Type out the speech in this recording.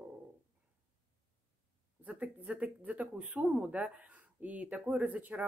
За такую сумму, да, и такое разочарование.